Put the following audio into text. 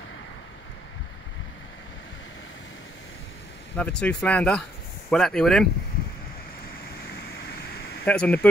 Another two flounder. Well happy with him. That was on the